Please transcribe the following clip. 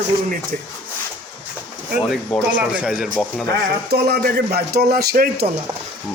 গরু নিতে। অনেক বড় সড় সাইজের বকনা। হ্যাঁ, তলা দেখেন ভাই, তলা সেই তলা।